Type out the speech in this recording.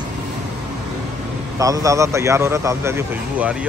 ताज़ा ताज़ा तैयार हो रहा है, ताज़ा ताज़ी खुशबू आ रही है।